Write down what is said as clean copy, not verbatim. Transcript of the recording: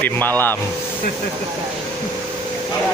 Tim malam.